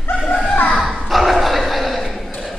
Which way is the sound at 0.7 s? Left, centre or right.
Centre.